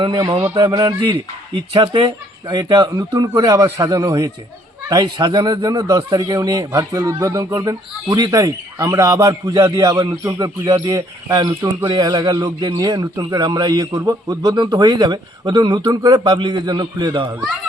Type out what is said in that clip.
মাননীয় মমতা ব্যানার্জির ইচ্ছাতে এটা নতুন করে আবার সাজানো হয়েছে। তাই সাজানোর জন্য 10 তারিখে উনি ভার্চুয়াল উদ্বোধন করবেন। 20 তারিখ আমরা আবার পূজা দিয়ে, আবার নতুন করে পূজা দিয়ে, নতুন করে এলাকার লোকদের নিয়ে নতুন করে আমরা ইয়ে করব। উদ্বোধন তো হয়ে যাবে, ওদের নতুন করে পাবলিকের জন্য খুলে দেওয়া হবে।